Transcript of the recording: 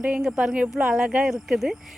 இங்கே பாருங்கள் எவ்வளோ அழகாக இருக்குது.